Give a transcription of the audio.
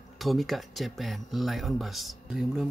โทมิกะ Japan Lion Bus ลืมร่วม